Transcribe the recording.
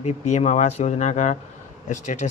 अभी पीएम आवास योजना का स्टेटस।